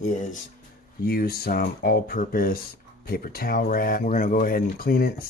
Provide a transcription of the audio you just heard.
is use some all-purpose paper towel wrap. We're going to go ahead and clean it.